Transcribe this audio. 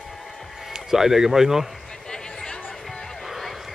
So, eine Ecke mache ich noch.